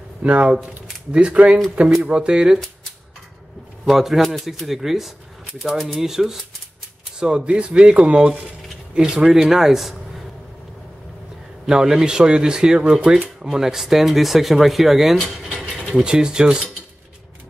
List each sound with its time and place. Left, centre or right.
0.2 s a man's voice: right
3.8 s speech: centre
7.2 s a man's voice: centre
11.6 s a man's voice: centre
15.9 s a man's voice: centre